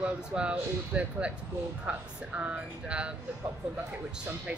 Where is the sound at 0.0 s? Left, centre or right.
Centre.